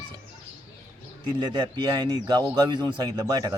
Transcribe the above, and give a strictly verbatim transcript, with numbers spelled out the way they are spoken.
तिथल्या त्या पी आयनी गावोगावी जाऊन सांगितलं, बैठका.